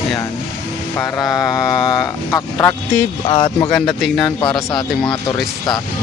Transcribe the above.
Ayan. Para attractive at maganda tingnan para sa ating mga turista.